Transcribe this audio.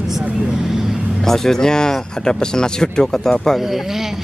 Maksudnya ada pesan nasi uduk atau apa gitu?